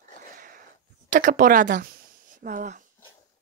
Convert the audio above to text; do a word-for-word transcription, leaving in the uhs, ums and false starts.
Taka porada mała.